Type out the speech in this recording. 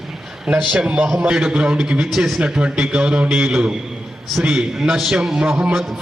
నశ్యం Mohammed ground కి విచ్చేసినటువంటి గౌరవనీయులు శ్రీ నశ్యం మొహమ్మద్.